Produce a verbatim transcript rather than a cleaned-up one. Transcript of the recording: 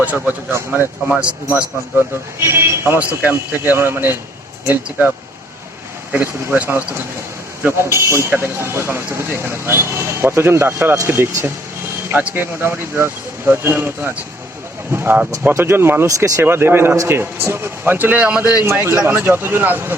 বছর বছর যখন মানে ছ মাস দু মাস অন্তর অন্তর সমস্ত ক্যাম্প থেকে আমরা মানে health check up থেকে শুরু করে সমস্ত কিছু, চোখ পরীক্ষা থেকে শুরু করে সমস্ত কিছু এখানে হয়। কতজন ডাক্তার আজকে দেখছেন? আজকে মোটামুটি দশ দশজনের মতো আছে। আর কতজন মানুষকে সেবা দেবেন আজকে? অঞ্চলে আমাদের এই মাইক লাগানো যতজন আসবে।